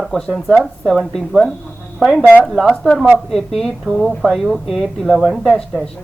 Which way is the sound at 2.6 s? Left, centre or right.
Centre.